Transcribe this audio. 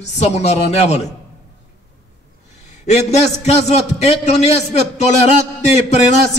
Самонаранявали. И днес казват, ето ние сме толерантни и при нас.